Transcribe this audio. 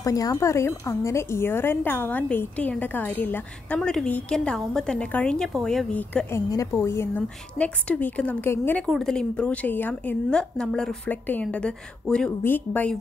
അപ്പോൾ ഞാൻ പറയും, അങ്ങനെ ഇയർ എൻഡ് ആവാൻ വെയിറ്റ് ചെയ്യേണ്ട കാര്യമില്ല. നമ്മളൊരു വീക്കെൻഡ് ആവുമ്പോൾ തന്നെ കഴിഞ്ഞ പോയ വീക്ക് എങ്ങനെ പോയി എന്നും നെക്സ്റ്റ് വീക്ക് നമുക്ക് എങ്ങനെ കൂടുതൽ ഇമ്പ്രൂവ് ചെയ്യാം എന്ന് നമ്മൾ റിഫ്ലക്റ്റ് ചെയ്യേണ്ടത് ഒരു വീക്ക് ബൈ.